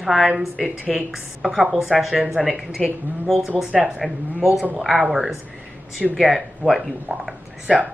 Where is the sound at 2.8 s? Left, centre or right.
Centre.